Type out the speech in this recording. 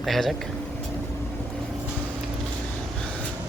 দেখা যাক।